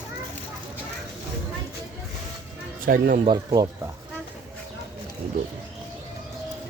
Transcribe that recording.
4 নম্বর প্লটটা।